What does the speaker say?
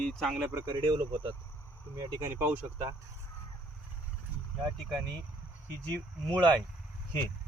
चांगल्या प्रकारे डेव्हलप होतात. तुम्ही या ठिकाणी पाहू शकता, या ठिकाणी ही जी मूळ आहे हे.